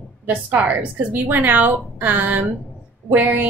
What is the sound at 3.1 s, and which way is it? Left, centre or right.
Speech, right.